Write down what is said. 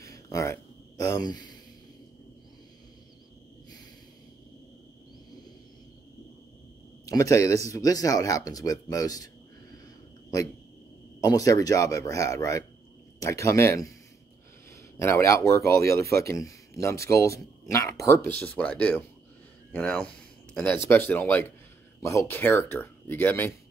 All right. I'm gonna tell you, this is how it happens with most, like, almost every job I ever had, right? I'd come in and I would outwork all the other fucking numbskulls. Not on purpose, just what I do, you know? And that especially don't like my whole character. You get me?